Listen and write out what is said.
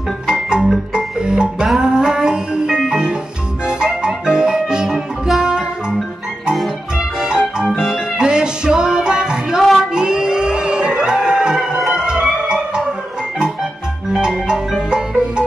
בית עם גן ושובח יונים.